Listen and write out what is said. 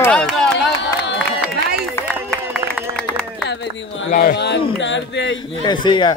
La venimos a levantar de allí. Que siga.